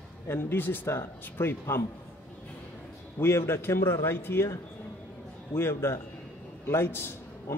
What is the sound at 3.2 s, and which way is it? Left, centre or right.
Speech, left.